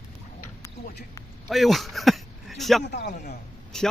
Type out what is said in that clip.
我去！哎呦，这么大了呢！